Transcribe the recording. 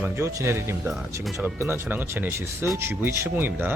망조 진해드립니다. 지금 작업이 끝난 차량은 제네시스 GV70입니다.